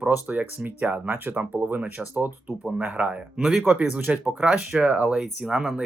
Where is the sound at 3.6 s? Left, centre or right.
Right.